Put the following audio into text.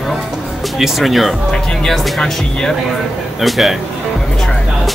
Eastern Europe. I can't guess the country yet, but Okay. Let me try.